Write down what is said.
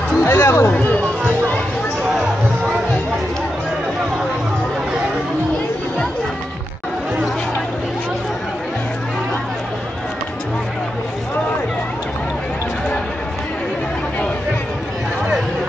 এই দেখো।